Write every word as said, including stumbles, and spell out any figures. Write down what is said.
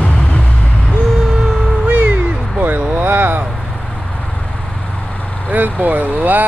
Woo-wee, this boy loud. This boy loud.